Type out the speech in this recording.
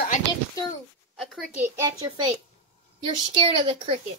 I just threw a cricket at your face. You're scared of the cricket.